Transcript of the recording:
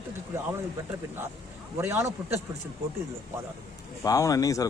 ஆவணங்கள் பெற்ற பின்னால் முறையான ப்ரொட்டஸ்ட் பெட்டிஷன் போட்டு இதில் வாதாடுவோம். ஆவணம் என்னைக்கு சார்?